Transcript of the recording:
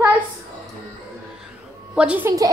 Close. What do you think it